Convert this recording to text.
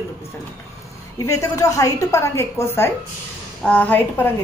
Rupees అండి. ఇవైతే కొంచెం హైట్ పరంగా ఎక్కువ వస్తాయి, హైట్ పరంగా.